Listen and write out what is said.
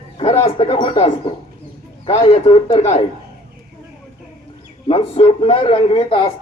खरं असतं का खोटं असतं? काय याचं उत्तर काय? मग स्वप्न रंगवीत.